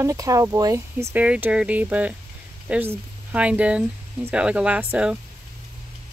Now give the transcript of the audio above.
A cowboy. He's very dirty, but there's his hind end. He's got like a lasso.